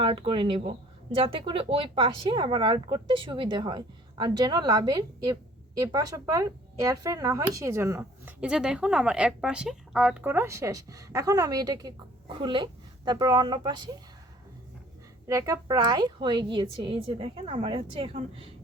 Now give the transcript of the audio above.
Art করে নেব, যাতে করে ওই পাশে আবার আর্ট করতে সুবিধে হয় আর যেন লাভের এপাশ ওপার এয়ারফের না হয় সেজন্য। এই যে দেখুন আমার এক পাশে আর্ট করা শেষ। এখন আমি এটাকে খুলে তারপর অন্য পাশে রেখা প্রায় হয়ে গিয়েছে। এই যে দেখেন আমার হচ্ছে এখন।